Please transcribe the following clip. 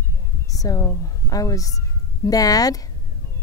So I was mad.